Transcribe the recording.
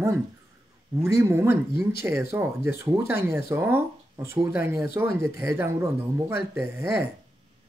우리 몸은 인체에서 이제 소장에서 이제 대장으로 넘어갈 때.